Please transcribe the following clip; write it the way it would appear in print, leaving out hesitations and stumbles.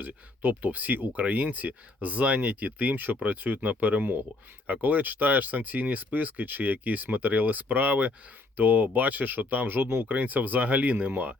Тобто всі українці зайняті тим, що працюють на перемогу. А коли читаєш санкційні списки чи якісь матеріали справи, то бачиш, що там жодного українця взагалі нема.